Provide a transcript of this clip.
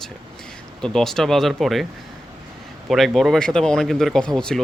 তো 10টা বাজার পরে এক বড় ভাইয়ের সাথে আমার অনেকদিন ধরে কথা হচ্ছিল।